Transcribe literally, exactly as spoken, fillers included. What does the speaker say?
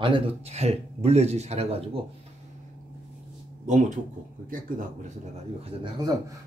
안에도 잘 물레질 잘해가지고 너무 좋고 깨끗하고, 그래서 내가 이거 가졌는데 항상.